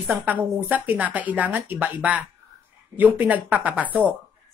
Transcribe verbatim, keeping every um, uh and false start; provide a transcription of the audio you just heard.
Isang pangungusap, kinakailangan iba-iba yung pinagpapapasok.